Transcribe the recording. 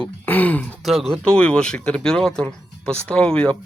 Так, готовий ваш карбюратор. Поставив я.